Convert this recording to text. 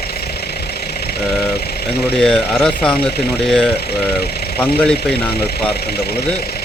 எங்களுடைய அரசாங்கத்தினுடைய பங்களிப்பை நாங்கள் பார்க்கின்ற பொழுது.